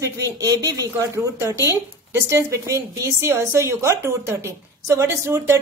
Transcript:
Between AB we got root 13. Distance between BC also you got root 13. So what is root 13?